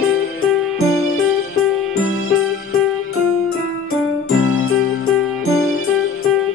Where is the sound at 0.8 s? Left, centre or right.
Left.